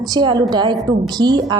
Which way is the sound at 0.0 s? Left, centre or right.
Centre.